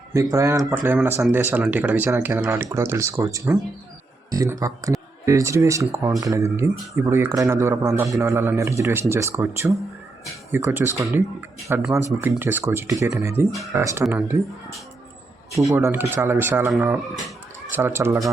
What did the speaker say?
మీకు ప్రయాణాల పట్ల ఏమైనా సందేశాలు ఉంటే ఇక్కడ విచారణ కేంద్రాలు వాటికి కూడా తెలుసుకోవచ్చు. దీని పక్కనే రిజర్వేషన్ కౌంటర్ అనేది ఉంది. ఇప్పుడు ఎక్కడైనా దూర ప్రాంతాలకు వెళ్ళాలని రిజర్వేషన్ చేసుకోవచ్చు. ఇక్కడ చూసుకోండి, అడ్వాన్స్ బుకింగ్ చేసుకోవచ్చు టికెట్ అనేది. రెస్టారెంట్ ఉంది. కూకోవడానికి చాలా విశాలంగా, చాలా చల్లగా.